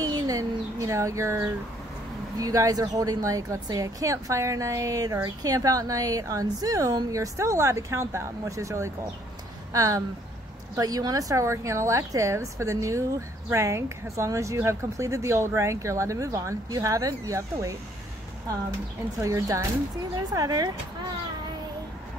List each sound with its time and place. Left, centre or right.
0.0 s a sound: right
2.3 s a woman's voice: right
19.1 s a woman's voice: right